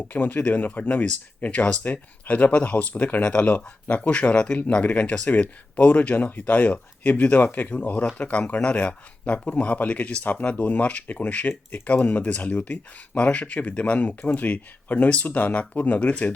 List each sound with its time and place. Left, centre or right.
0.1 s speech: left